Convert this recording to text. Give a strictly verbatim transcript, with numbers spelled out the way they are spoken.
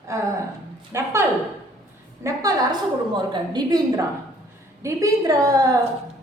நேபாள் நேபாள் அரச குடும்பம் இருக்க டிபேந்திரா டிபேந்திரா.